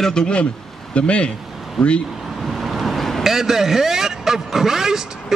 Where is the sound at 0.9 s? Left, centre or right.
Left.